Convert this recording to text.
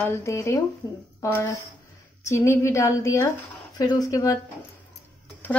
डाल दे रही हूँ और चीनी भी डाल दिया। फिर उसके बाद थोड़ा।